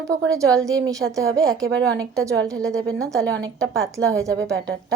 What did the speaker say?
অল্প করে জল দিয়ে মিশাতে হবে, একেবারে অনেকটা জল ঢেলে দেবেন না, তাহলে অনেকটা পাতলা হয়ে যাবে ব্যাটারটা।